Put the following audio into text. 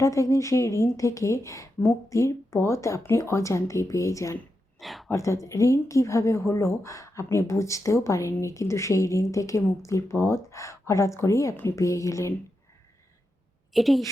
হঠাৎ একদিন সেই ঋণ থেকে মুক্তির পথ আপনি অজান্তেই পেয়ে যান। অর্থাৎ ঋণ কীভাবে হলো আপনি বুঝতেও পারেননি, কিন্তু সেই ঋণ থেকে মুক্তির পথ হঠাৎ করেই আপনি পেয়ে গেলেন। এটি।